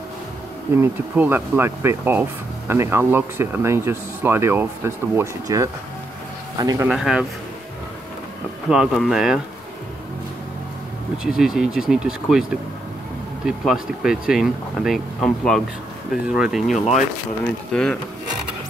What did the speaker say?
You need to pull that black bit off and it unlocks it, and then you just slide it off. That's the Washajet. And you're gonna have a plug on there, which is easy. You just need to squeeze the plastic bits in and then it unplugs. This is already a new light, so I don't need to do it.